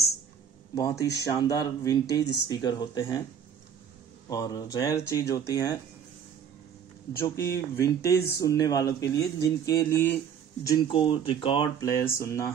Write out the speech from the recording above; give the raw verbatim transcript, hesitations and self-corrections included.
बहुत ही शानदार vintage speaker होते हैं और रेयर चीज होती है जो कि विंटेज सुनने वालों के लिए, जिनके लिए जिनको रिकॉर्ड प्लेयर सुनना।